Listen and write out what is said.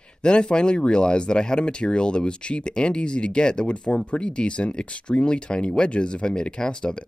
Then I finally realized that I had a material that was cheap and easy to get that would form pretty decent, extremely tiny wedges if I made a cast of it.